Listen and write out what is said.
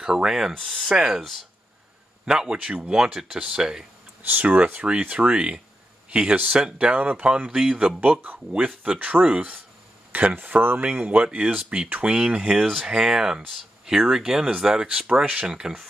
Quran says, not what you want it to say. Surah 3:3. He has sent down upon thee the book with the truth, confirming what is between his hands. Here again is that expression,